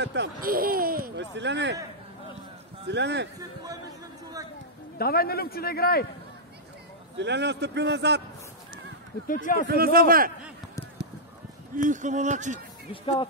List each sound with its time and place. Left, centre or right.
0.0 s speech: right
2.9 s a man's voice: right
4.9 s a man's voice: left
7.2 s a man's voice: right
9.3 s a man's voice: left
9.7 s a man's voice: right
11.7 s a man's voice: right
12.9 s speech: left